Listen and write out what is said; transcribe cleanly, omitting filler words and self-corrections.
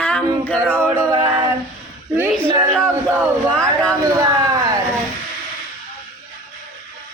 કરોડ વાર, વિસરો તો વારંવાર.